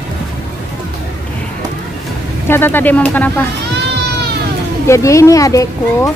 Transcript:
Catat tadi mau makan apa? Jadi ini adekku.